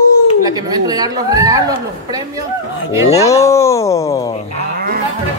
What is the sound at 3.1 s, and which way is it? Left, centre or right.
A man's voice, centre.